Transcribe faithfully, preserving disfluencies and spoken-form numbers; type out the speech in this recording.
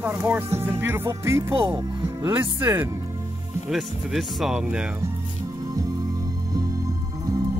About horses and beautiful people. Listen. Listen to this song now.